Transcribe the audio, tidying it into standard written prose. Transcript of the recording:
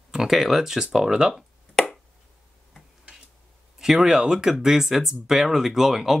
Okay, let's just power it up. Here we are, look at this, it's barely glowing.